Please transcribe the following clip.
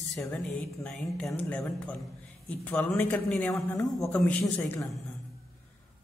7 8 9 10 11 12. ఈ 12ని కలిపి నేను ఏమంటున్నాను, ఒక మిషన్ సైకిల్ అంటున్నాను.